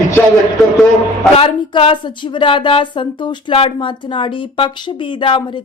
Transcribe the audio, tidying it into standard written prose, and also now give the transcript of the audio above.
इच्छा व्यक्त करतो. ಕಾರ್ಮಿಕ ಸಚಿವರಾದ ಸಂತೋಷ್ ಲಾಡ್ ಮಾತನಾಡಿ, ಪಕ್ಷಭೇದ ಮರೆತು.